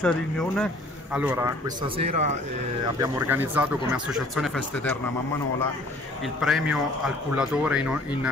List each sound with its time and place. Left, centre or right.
0.0 s a man's voice: centre
2.0 s speech: right
3.0 s speech: centre
6.2 s speech: centre